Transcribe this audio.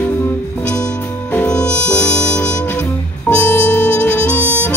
(no speech)